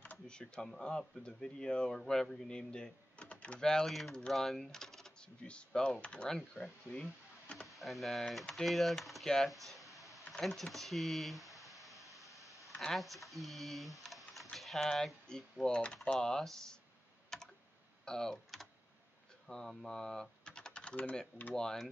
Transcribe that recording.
You should come up with the video or whatever you named it. Value run, so if you spell run correctly, and then data get entity at e tag equal boss, oh, comma limit 1.